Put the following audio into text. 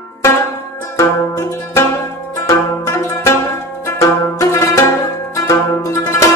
(no speech)